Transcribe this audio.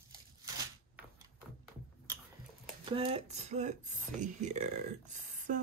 But let's see here. So.